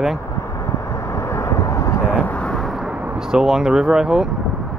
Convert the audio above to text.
Okay. You still along the river, I hope?